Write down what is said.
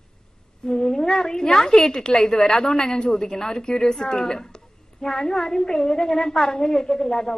Meaning അറിയില്ല. ഞാൻ കേട്ടിട്ടില്ല ഇതുവരെ, അതുകൊണ്ടാണ് ഞാൻ ചോദിക്കുന്നത്, ആ ഒരു ക്യൂരിയോസിറ്റിയില്. ഞാനും ആരും പേരങ്ങനെ പറഞ്ഞു കേട്ടിട്ടില്ല.